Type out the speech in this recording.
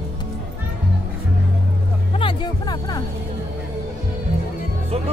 ཕ་ན་རྒྱུ་ཕ་ན་ཕ་ན།